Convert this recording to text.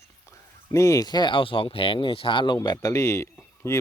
นี่แค่เอาสองแผงเนี่ยชาร์จลงแบตเตอรี่